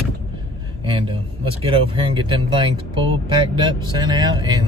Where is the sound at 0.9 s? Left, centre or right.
Centre.